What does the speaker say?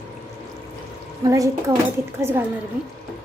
मला जितकं हवं तितकंच घालणार मी.